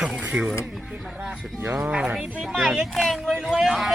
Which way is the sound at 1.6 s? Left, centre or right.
Right.